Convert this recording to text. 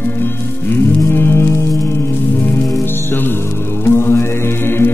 Summer wine.